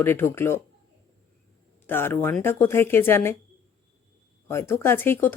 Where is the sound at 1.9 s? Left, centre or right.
Centre.